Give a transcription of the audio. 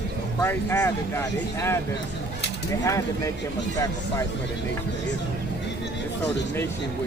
So Christ had to die. They had to make him a sacrifice for the nation of Israel. And so the nation would